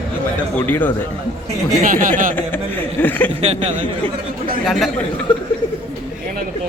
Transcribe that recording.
മറ്റേ പൊടിയുടെ അതെ.